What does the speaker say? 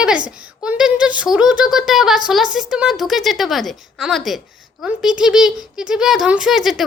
পেরেছে। কোনদিন তো সৌরজগতে বা সোলার সিস্টেমে ঢুকে যেতে পারে আমাদের, তখন পৃথিবী ধ্বংস হয়ে যেতে।